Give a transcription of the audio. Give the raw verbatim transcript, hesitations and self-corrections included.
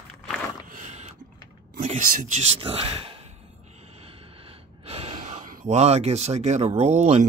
Like I said, just, uh, well, I guess I got a roll and